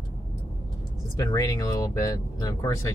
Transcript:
It's been raining a little bit, and of course I